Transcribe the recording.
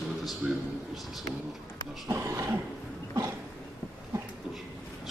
Висловити свою думку стосовно нашого проекту. Прошу.